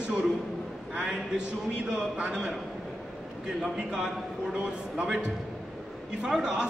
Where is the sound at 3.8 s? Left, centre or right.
Centre.